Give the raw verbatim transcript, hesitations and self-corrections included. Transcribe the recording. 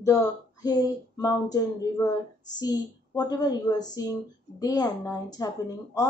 The hill, mountain, river, sea, whatever you are seeing day and night happening, all.